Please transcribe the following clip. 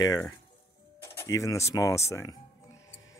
Care, even the smallest thing.